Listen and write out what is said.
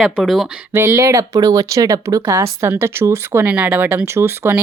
వెళ్ళేటప్పుడు వచ్చేటప్పుడు కాస్తంత చూసుకొని నడవడం, చూసుకొని.